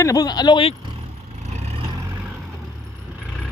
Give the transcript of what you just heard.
อย่าเพิ่งลงอีก